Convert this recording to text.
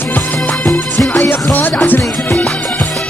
انتي معايا خادعتني.